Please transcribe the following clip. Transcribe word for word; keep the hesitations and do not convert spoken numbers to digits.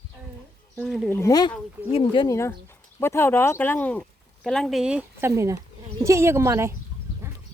เออเดือนแน่ยิ้มเยอะนี่เนาะบ่เท่าดอกกำลังกำลังดีซ้ำนี่นะชี้เยอะกับหมอไหน.